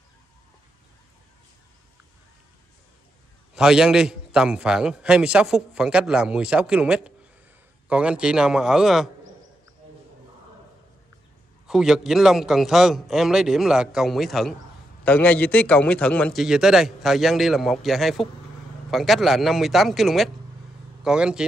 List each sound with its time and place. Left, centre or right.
3.5 s a man's voice: centre
11.6 s a man's voice: centre